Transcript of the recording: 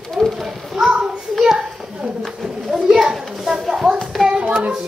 あ、すげえ。すげえ。だって落ちてるかもし。